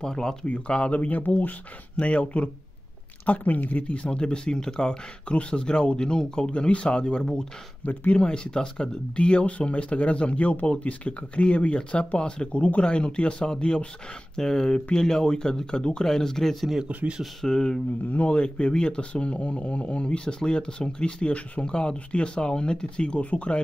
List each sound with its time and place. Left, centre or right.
0.0 s speech: centre
0.5 s speech: left
2.0 s speech: left
3.3 s speech: left
3.9 s speech: left
7.8 s speech: left
8.1 s speech: left
16.1 s speech: centre
16.8 s speech: right
17.5 s speech: centre
18.1 s speech: left